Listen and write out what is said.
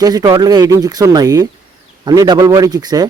వచ్చేసి టోటల్గా 18 చిక్స్ ఉన్నాయి. అన్నీ డబుల్ బాడీ చిక్సే.